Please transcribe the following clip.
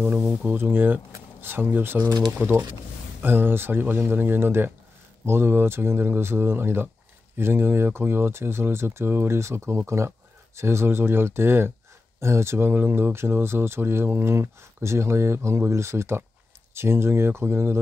문구 중에 삼겹살을 먹고도 살이 빠진다는 게 있는데 모두가 적용되는 것은 아니다. 이런 경우에 고기와 채소를 적절히 섞어 먹거나 채소를 조리할 때 지방을 넉넉히 넣어서 조리해 먹는 것이 하나의 방법일 수 있다. 지인 중에 고기는